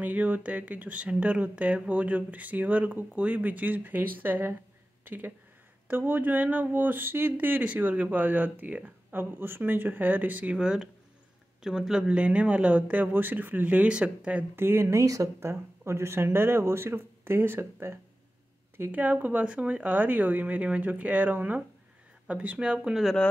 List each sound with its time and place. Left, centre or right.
0.0 s speech: right
14.5 s speech: right
18.8 s speech: right
22.8 s speech: centre